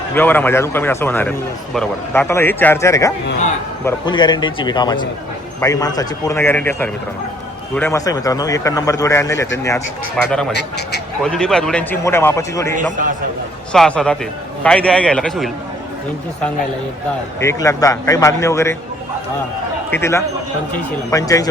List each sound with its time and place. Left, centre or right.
0.1 s a man's voice: centre
10.5 s speech: left
11.2 s a man's voice: centre
12.7 s a man's voice: right
13.7 s a man's voice: centre
17.4 s a man's voice: centre
19.9 s a man's voice: centre